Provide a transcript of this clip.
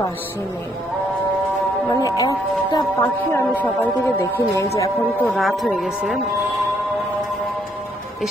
আসেনি, মানে একটা পাখি আমি সকাল থেকে দেখিনি। যে এখন তো রাত হয়ে গেছে।